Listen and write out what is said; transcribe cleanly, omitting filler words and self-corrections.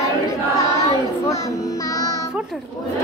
Photo.